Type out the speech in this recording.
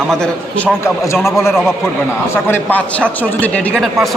আমাদের সংখ্যা জনবলের অভাব পড়বে না। আশা করি 500-700 যদি ডেডিকেটেড পার্সন।